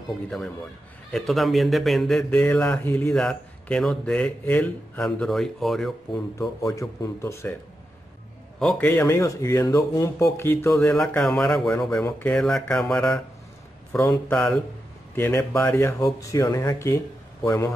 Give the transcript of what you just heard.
Poquita memoria. Esto también depende de la agilidad que nos dé el Android Oreo 8.0. Ok amigos, y viendo un poquito de la cámara, bueno, vemos que la cámara frontal tiene varias opciones aquí. Podemos